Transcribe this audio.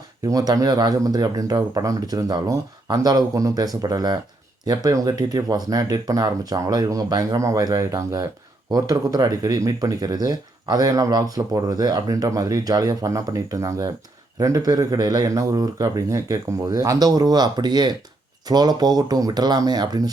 இவங்க தமிழ ராஜமந்திரி அப்படின்ற ஒரு படம் நடிச்சிருந்தாலும் அந்த அளவுக்கு ஒன்றும் பேசப்படலை. எப்போ இவங்க டிடிஎஃப் வாசனை டேட் பண்ண ஆரம்பித்தாங்களோ இவங்க பயங்கரமாக வைரல் ஆகிட்டாங்க. ஒருத்தருக்கு ஒருத்தர் அடிக்கடி மீட் பண்ணிக்கிறது, அதையெல்லாம் விளாக்ஸில் போடுறது அப்படின்ற மாதிரி ஜாலியாக ஃபன்னாக பண்ணிகிட்டு இருந்தாங்க. ரெண்டு பேருக்கு இடையில என்ன உறவு இருக்குது அப்படின்னு கேட்கும்போது அந்த உறவு அப்படியே ஃப்ளோவில் போகட்டும் விட்டுறலாமே அப்படின்னு.